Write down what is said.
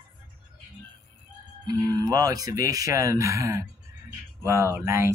Wow, exhibition. Wow, nice.